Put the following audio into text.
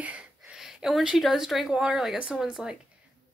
And when she does drink water, like if someone's like,